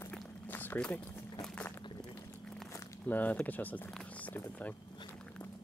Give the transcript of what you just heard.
Is this creepy? No, I think it's just a stupid thing.